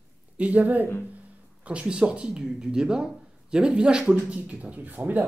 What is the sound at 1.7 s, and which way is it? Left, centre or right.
Speech, centre.